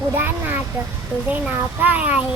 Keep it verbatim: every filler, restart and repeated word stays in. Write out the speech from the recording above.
उदाहरणार्थ, तुझे नाव काय आहे?